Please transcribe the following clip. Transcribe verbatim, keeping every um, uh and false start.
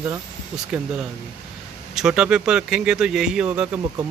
उसके अंदर आ गई। छोटा पेपर रखेंगे तो यही होगा कि मुकम्मल।